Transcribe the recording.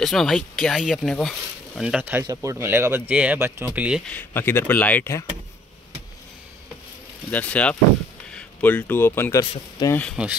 इसमें भाई क्या ही अपने को under Thai support मिलेगा, बस ये है बच्चों के लिए। बाकी इधर पर लाइट है, इधर से आप पुल टू ओपन कर सकते हैं। और